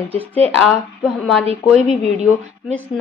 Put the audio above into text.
जिससे आप हमारी कोई भी वीडियो मिस।